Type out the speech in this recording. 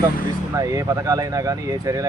తీసుకున్న ఏ పథకాలైనా కానీ, ఏ చర్యలైనా.